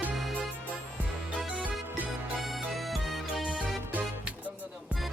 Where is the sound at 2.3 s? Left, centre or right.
Centre.